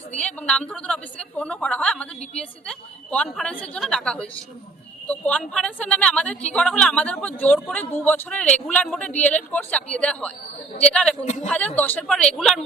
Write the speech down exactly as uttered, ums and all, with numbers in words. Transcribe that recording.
দিয়ে এবং নাম ধরে ধরে অফিস থেকে ফোনও করা হয়। আমাদের বিপিএসসিতে কনফারেন্সের জন্য ডাকা হয়েছিল। তো কনফারেন্সের নামে আমাদের কি করা হলো, আমাদের উপর জোর করে দু বছরের রেগুলার মোডে ডিএলএড কোর্স চাপিয়ে দেওয়া হয়, যেটা দেখুন দু হাজার দশের পর রেগুলার।